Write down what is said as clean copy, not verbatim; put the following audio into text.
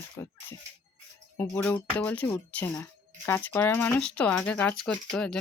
করছে, উপরে উঠতে বলছে, উঠছে না। কাজ করার মানুষ তো, আগে কাজ করতো।